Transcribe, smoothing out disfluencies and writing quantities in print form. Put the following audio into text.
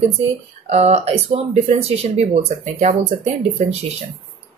Can say इसको हम differentiation भी बोल सकते हैं। क्या बोल सकते हैं? डिफरेंशिएशन।